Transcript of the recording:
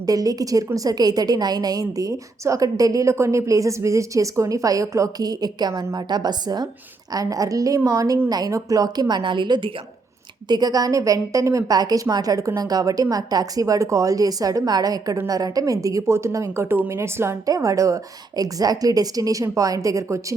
ఢిల్లీకి చేరుకునేసరికి 8:30, 9 అయింది. సో అక్కడ ఢిల్లీలో కొన్ని ప్లేసెస్ విజిట్ చేసుకొని 5 o'clockకి ఎక్కామన్నమాట bus. And early morning 9 o'clockకి మనాలిలో దిగాం. దిగగానే వెంటనే మేము ప్యాకేజ్ మాట్లాడుకున్నాం కాబట్టి మాకు ట్యాక్సీ వాడు కాల్ చేశాడు. మేడం ఎక్కడున్నారంటే మేము దిగిపోతున్నాం ఇంకో 2 మినిట్స్లో అంటే వాడు exactly destination point దగ్గరకు వచ్చి.